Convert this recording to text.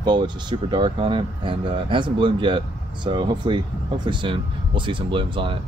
Foliage is super dark on it, and it hasn't bloomed yet. So hopefully soon we'll see some blooms on it.